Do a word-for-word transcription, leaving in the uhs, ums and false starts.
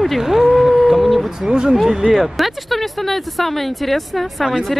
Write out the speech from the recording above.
Кому-нибудь нужен билет? Знаете, что мне становится самое интересное? Самое интересное?